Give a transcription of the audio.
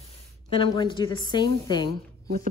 Then I'm going to do the same thing with the